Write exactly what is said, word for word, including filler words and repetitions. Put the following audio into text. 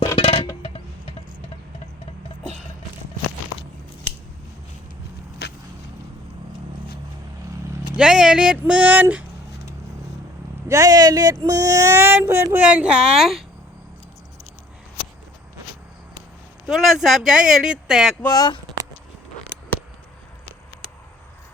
ยายเอลิดเมือน ยายเอลิดเมือนเพื่อนเพื่อนๆค่ะ โทรศัพท์ยายเอลิดแตกบ่